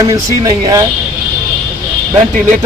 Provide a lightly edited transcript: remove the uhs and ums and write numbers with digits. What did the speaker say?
सी नहीं है, वेंटिलेटर।